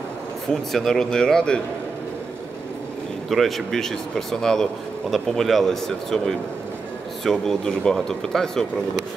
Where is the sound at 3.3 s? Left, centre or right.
Centre.